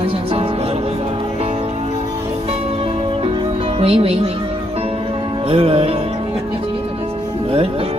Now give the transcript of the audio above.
喂喂。喂喂。喂。